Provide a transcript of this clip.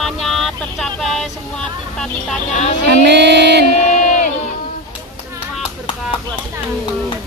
Semuanya tercapai semua cita-citanya. Amin. Semua berkah buat ibu.